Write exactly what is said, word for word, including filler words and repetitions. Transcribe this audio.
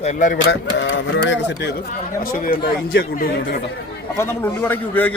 എല്ലാവരും ഇവിടെ ആ, പരിപാടിയൊക്കെ സെറ്റ് ചെയ്തു. അശ്വതി എന്റെ ഇഞ്ചിയൊക്കെ കൊണ്ടുവന്നിട്ടുണ്ട് കേട്ടോ. അപ്പോൾ നമ്മൾ ഉള്ളിവടയ്ക്ക് ഉപയോഗിക്കുന്ന.